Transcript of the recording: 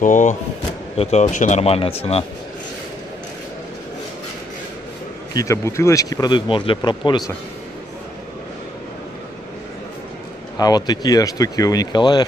То это вообще нормальная цена. Какие-то бутылочки продают, может, для прополиса. А вот такие штуки у Николая.